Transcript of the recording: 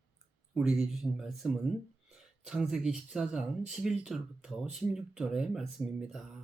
우리에게 주신 말씀은 창세기 14장 11절부터 16절의 말씀입니다.